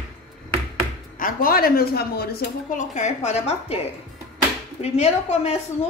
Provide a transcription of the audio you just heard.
Agora, meus amores, eu vou colocar para bater. Primeiro eu começo no